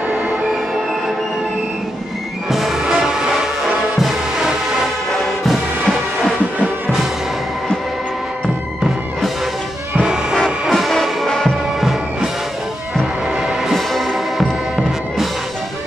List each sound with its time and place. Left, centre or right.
2.5 s music: centre
9.9 s music: centre
10.3 s music: centre
11.2 s music: centre
13.7 s music: centre